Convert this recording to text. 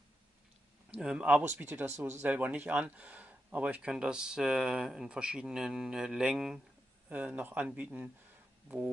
Abus bietet das so selber nicht an, aber ich kann das in verschiedenen Längen noch anbieten, wo